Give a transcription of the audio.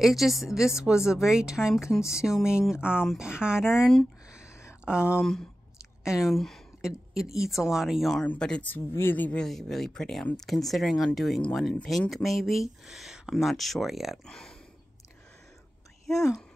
This was a very time-consuming pattern, and it eats a lot of yarn, but it's really, really, really pretty. I'm considering on doing one in pink, maybe. I'm not sure yet. But yeah.